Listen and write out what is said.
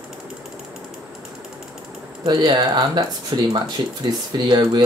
So yeah, that's pretty much it for this video really.